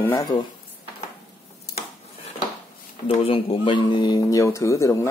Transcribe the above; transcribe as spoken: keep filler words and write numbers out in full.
Nát thôi. Đồ dùng của mình thì nhiều thứ từ đồng nát.